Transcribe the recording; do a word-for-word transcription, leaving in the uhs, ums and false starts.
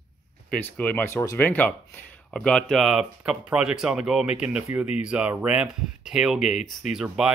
Basically my source of income. I've got uh, a couple projects on the go, making a few of these uh, ramp tailgates. These are by